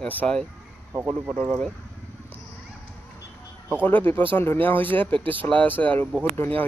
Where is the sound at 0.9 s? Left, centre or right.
Right.